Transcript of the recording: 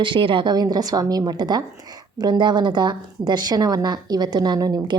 ಶ್ರೀ ರಾಘವೇಂದ್ರ ಸ್ವಾಮಿ ಮಠದ ಬೃಂದಾವನದ ದರ್ಶನವನ್ನು ಇವತ್ತು ನಾನು ನಿಮಗೆ.